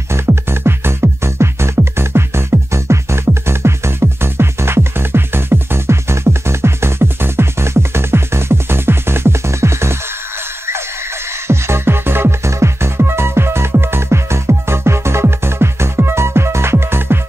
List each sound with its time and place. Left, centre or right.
0.1 s music: right
11.4 s music: right